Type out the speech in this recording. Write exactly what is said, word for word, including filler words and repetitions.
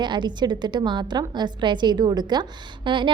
അരിച്ചെടുത്തിട്ട് മാത്രം സ്പ്രേ ചെയ്ത് കൊടുക്കുക.